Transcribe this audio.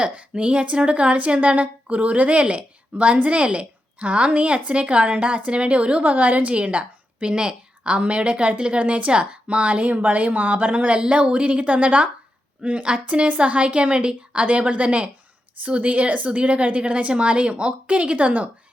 നീ അച്ഛനോട് കാണിച്ച എന്താണ്? ക്രൂരതയല്ലേ, വഞ്ചനയല്ലേ? ആ നീ അച്ഛനെ കാണണ്ട, അച്ഛന് വേണ്ടി ഒരു ഉപകാരവും ചെയ്യണ്ട. പിന്നെ അമ്മയുടെ കഴുത്തിൽ കിടന്നേച്ച മാലയും വളയും ആഭരണങ്ങളെല്ലാം ഊരി എനിക്ക് തന്നടാ, അച്ഛനെ സഹായിക്കാൻ വേണ്ടി. അതേപോലെ തന്നെ സുധിയുടെ കഴുത്തിൽ കിടന്നേച്ച മാലയും ഒക്കെ എനിക്ക് തന്നു.